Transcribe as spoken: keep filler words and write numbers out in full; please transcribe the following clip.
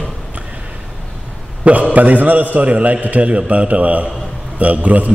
Well, but there's another story I'd like to tell you about our uh, growth.